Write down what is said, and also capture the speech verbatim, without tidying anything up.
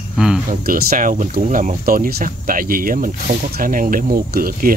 Ừ. Còn cửa sau mình cũng làm bằng tôn với sắt, tại vì á, mình không có khả năng để mua cửa kia.